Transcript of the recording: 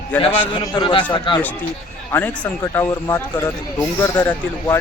गेल्या 76 वर्षात ST अनेक संकटावर मात करत डोंगरदऱ्यातील.